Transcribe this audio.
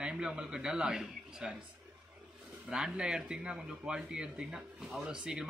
டைமில் உங்களுக்கு டல் ஆகிடும் சாரீஸ். பிராண்டில் எடுத்தீங்கன்னா கொஞ்சம் குவாலிட்டி எடுத்தீங்கன்னா அவ்வளோ சீக்கிரமாக.